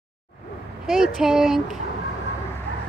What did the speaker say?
Hey, Tank.